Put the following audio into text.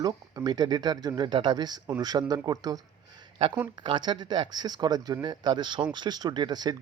মেটাডেটার জন্য ডাটাবেস অনুসন্ধান করতে হতো। এখন কাঁচা ডেটা অ্যাক্সেস করার জন্য তাদের সংশ্লিষ্ট ডেটা সেট।